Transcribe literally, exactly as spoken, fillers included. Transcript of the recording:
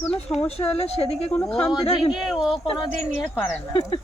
কোনো সমস্যা হলে সেদিকে কোনো খামতি রাখেন? ওদিকে ও কোনোদিন ইয়ে করে না।